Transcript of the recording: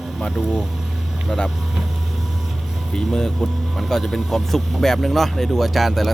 มาดู ระดับ ฝีมือขุดมันก็จะเป็นความสุขแบบหนึ่งเนาะได้ดูอาจารย์แต่ละ